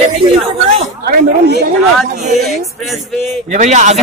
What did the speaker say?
के लोगों ने ये कहा कि ये एक्सप्रेसवे ये भैया आगे।